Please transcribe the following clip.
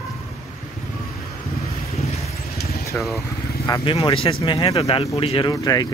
तो आप भी मॉरिशस में हैं तो दाल पूड़ी ज़रूर ट्राई।